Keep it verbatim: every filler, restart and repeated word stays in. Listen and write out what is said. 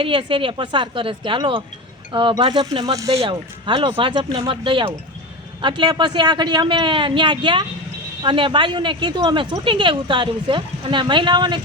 શેરીએ શેરીએ પસાર કરે છે કે હાલો અ, ભાજપને મત દઈ આવો, હાલો ભાજપને મત દઈ આવો. એટલે પછી આગળ અમે ત્યાં ગયા અને બાયુને કીધું, અમે શૂટિંગે ઉતાર્યું છે અને મહિલાઓને.